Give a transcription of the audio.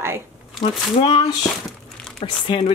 Let's wash our sandwich.